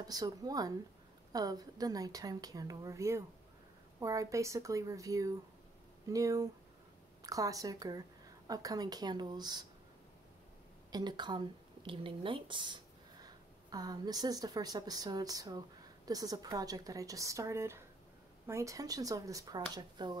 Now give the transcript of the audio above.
Episode 1 of the Nighttime Candle Review, where I basically review new, classic, or upcoming candles in the calm evening nights. This is the first episode, so this is a project that I just started. My intentions of this project, though,